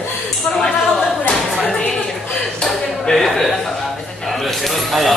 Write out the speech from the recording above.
Forma part del decorat. ¿Qué dices? No, hombre, es que no.